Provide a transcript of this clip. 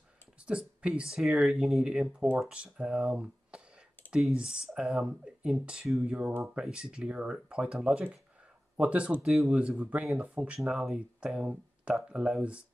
Just this piece here, you need to import these into your basically your Python logic. What this will do is it will bring in the functionality down that allows